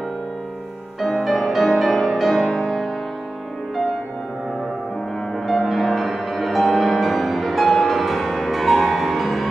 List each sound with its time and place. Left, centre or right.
1.0 s music: centre
5.7 s music: centre